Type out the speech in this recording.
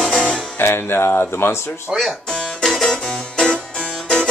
And the Munsters? Oh, yeah.